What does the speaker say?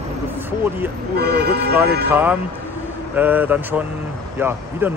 Bevor die Rückfrage kam, dann schon ja, wieder.